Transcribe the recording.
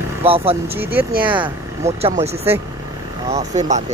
Vào phần chi tiết nha, 110cc. Đó, phiên bản.